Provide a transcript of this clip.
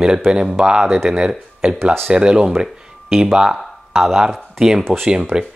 El pene va a detener el placer del hombre y va a dar tiempo siempre.